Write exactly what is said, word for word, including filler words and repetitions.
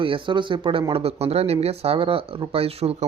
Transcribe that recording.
ಹೆಸರು ಸೇರ್ಪಡೆ ಮಾಡಬೇಕು ಅಂದರೆ ನಿಮಗೆ ಸಾವಿರ ರೂಪಾಯಿ ಶುಲ್ಕ.